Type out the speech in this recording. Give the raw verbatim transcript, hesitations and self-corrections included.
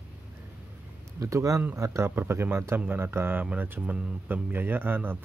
Itu kan ada berbagai macam kan, ada manajemen pembiayaan.